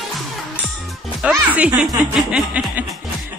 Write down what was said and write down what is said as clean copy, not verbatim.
Oopsie.